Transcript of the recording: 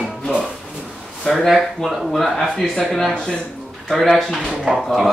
Look. Third act. After your second action, third action you can walk off.